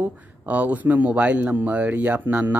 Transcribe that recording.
उसमें mobile number या अपना नाम।